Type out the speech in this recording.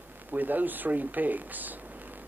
With those three pigs.